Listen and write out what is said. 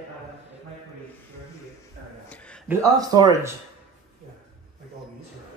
There's a lot of storage. Yeah, like all these.